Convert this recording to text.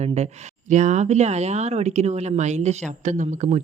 രാവിലെ അലാറം അടിക്കുന്ന പോലെ മയിലിന്റെ ശബ്ദം നമുക്ക്.